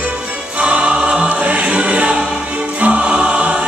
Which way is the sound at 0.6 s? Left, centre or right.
Right.